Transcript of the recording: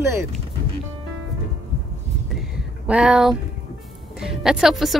Well, let's hope for some